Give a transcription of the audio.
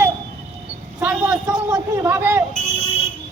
সর্বসম্মতিভাবে।